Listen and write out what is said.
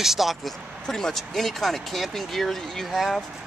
Stocked with pretty much any kind of camping gear that you have.